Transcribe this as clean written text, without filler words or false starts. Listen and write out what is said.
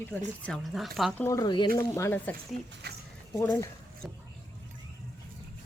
வந்துருச்சு, அவ்வளோதான். பார்க்கணுன்ற எண்ணம், மன சக்தி உடன்.